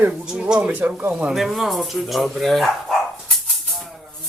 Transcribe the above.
Урвав ми ся рука у мене. Немного, чуть-чуть. Добре.